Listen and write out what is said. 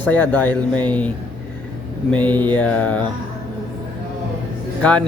Masaya dahil may kanin.